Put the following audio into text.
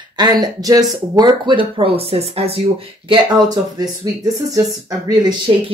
And just work with the process as you get out of this week. This is just a really shaky.